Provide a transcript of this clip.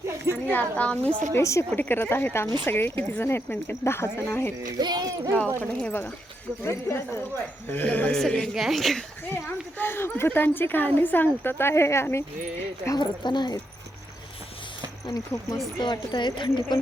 आणि आता आम्ही सगळे शेकोटी करत आहेत. आम्ही सगळे किती जण आहेत म्हणजे 10 जण आहेत गावाकडे. हे बघा, एवढे सगळे गँग भूतांची कहाणी सांगतात आहे आणि घाबरत पण आहेत आणि खूप मस्त वाटत आहे. थंडी पण.